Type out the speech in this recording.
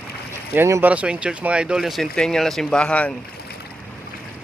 Yan yung Barasoain Church mga idol, yung Centennial na simbahan.